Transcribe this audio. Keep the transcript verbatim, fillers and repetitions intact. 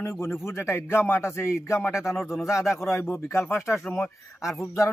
গণিপুর যেটা ঈদগাহ মাঠ আছে, এই ঈদগাহ মাঠে তানোর জনাজা আদা করা হইব বিকাল পাঁচটার সময়। আর পূব।